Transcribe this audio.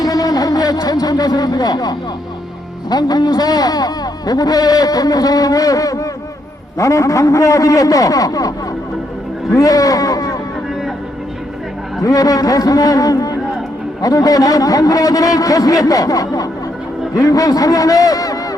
하루의 천성가수입니다. 삼국유사 고구려의 동명성왕은 나는 단군의 아들이었다. 부여를 계승한 아들도 나는 단군의 아들을 계승했다. 일국 상향의.